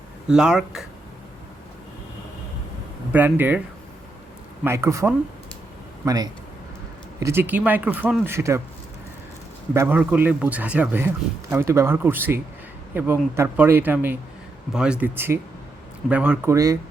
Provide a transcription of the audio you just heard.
Lark ব্র্যান্ডের microphone, মানে এটা যে কী মাইক্রোফোন সেটা ব্যবহার করলে বোঝা যাবে। আমি তো ব্যবহার করছি এবং তারপরে এটা আমি ভয়েস দিচ্ছি। ব্যবহার করে।